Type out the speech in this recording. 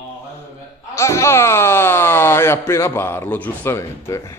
Ah, e appena parlo, giustamente.